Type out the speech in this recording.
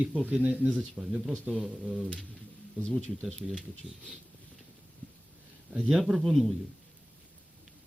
Їх поки не зачіпаємо. Я просто озвучую те, що я почув. Я пропоную.